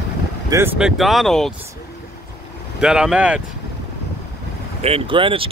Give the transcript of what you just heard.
This McDonald's that I'm at in Greenwich,